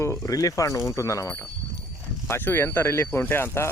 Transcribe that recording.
Relief అని ఉంటుందన్నమాట. పశువు ఎంత రిలీఫ్ ఉంటే అంత.